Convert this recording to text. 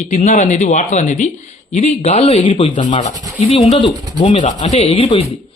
ఈ టిన్నర్ అనేది, వాటర్ అనేది ఇది గాల్లో ఎగిరిపోయిద్ది అనమాట. ఇది ఉండదు భూమి మీద, అంటే ఎగిరిపోయిద్ది.